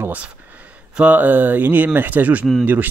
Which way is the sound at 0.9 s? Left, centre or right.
Centre.